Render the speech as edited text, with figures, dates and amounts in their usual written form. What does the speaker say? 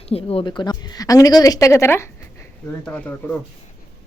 ಈಗ ಹೋಗ್ಬೇಕು ನಾವು ಅಂಗಡಿಗೆ ಹೋದ್ರೆ ಎಷ್ಟು ತಗೋತಾರ? ಏನೇ ತಗೋತಾರ ಕೊಡು.